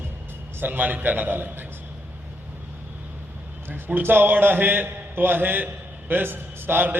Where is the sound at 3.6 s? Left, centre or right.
Right.